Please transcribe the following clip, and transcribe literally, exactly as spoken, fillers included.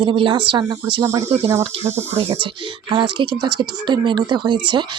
আমি লাস্ট রান্না করেছিলাম বাড়িতে, ওই দিন আমার কীভাবে পুড়ে গেছে। আর আজকে কিন্তু আজকে দুপুরের মেনুতে হয়েছে।